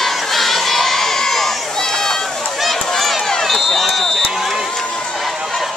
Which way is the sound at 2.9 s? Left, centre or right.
Centre.